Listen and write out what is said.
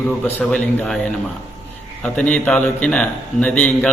ಗುರು ಬಸವಲಿಂಗಾಯ ನಮಃ. ಅಥಣಿ ತಾಲೂಕಿನ ನದಿ.